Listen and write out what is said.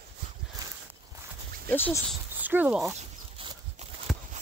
Let's just screw the ball.